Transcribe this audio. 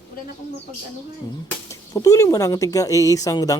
Wala na akong mapag-anuhan. Putulin mo na ang tiga isang dang.